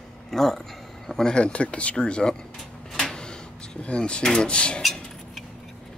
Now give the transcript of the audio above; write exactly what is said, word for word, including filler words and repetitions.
All right, I went ahead and took the screws out. Let's go ahead and see what's